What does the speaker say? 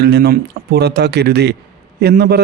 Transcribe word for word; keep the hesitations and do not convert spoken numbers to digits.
നിന്നും പുറത്താക്കരുതേ എന്ന്.